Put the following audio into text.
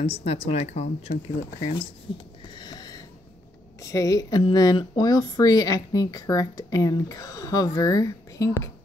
That's what I call them, chunky lip crayons. Okay, and then oil-free acne correct and cover pink.